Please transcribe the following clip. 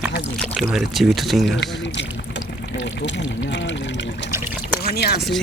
একেবারে জীবিত চিংড়ি মাছ। ওখানে আছে।